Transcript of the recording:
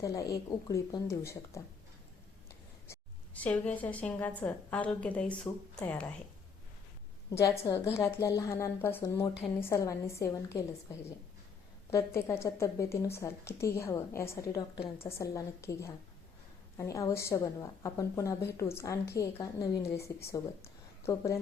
त्याला एक उकळी पण देऊ शकता. शेवग्याच्या शेंगाचं आरोग्यदायी सूप तयार आहे, ज्याचं घरातल्या लहानांपासून मोठ्यांनी सर्वांनी सेवन केलंच पाहिजे. प्रत्येकाच्या तब्येतीनुसार किती घ्यावं यासाठी डॉक्टरांचा सल्ला नक्की घ्या आणि अवश्य बनवा. आपण पुन्हा भेटूच आणखी एका नवीन रेसिपीसोबत. तोपर्यंत.